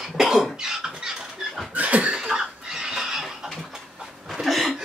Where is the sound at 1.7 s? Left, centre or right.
Right; by 4.8 s centre.